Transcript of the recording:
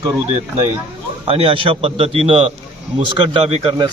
करू देत नाही आणि अशा पद्धतीनं मुस्कटदाबी करण्याचा.